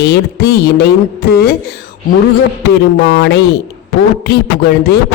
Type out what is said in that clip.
சேர்த்து இணைத்து முருகப்பெருமானை போற்றி புகழ்ந்து.